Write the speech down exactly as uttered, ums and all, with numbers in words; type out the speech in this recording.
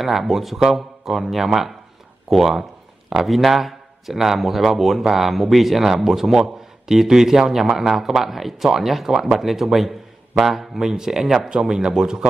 Là bốn số không, còn nhà mạng của à, Vina sẽ là một hai ba bốn và Mobi sẽ là bốn số một. Thì tùy theo nhà mạng nào các bạn hãy chọn nhé, các bạn bật lên cho mình và mình sẽ nhập cho mình là bốn số không.